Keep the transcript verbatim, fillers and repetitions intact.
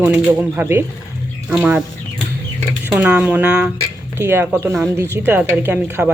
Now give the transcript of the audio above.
অনেক রকমভাবে। আমার সোনা মোনা টিয়া কত নাম দিয়েছি, তাদেরকে আমি খাবার।